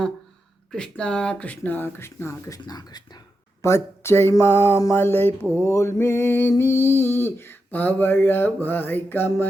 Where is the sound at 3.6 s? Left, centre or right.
Left.